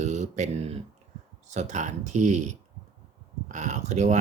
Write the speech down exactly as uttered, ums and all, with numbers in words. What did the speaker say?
อเป็น สถานที่ เขาเรียกว่า